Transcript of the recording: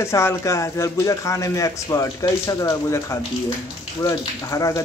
साल का है, खरबूजा खाने में एक्सपर्ट, कैसा खरबूजा खाती है पूरा हरा का।